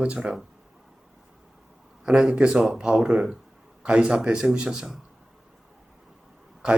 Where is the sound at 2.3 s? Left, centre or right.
Centre.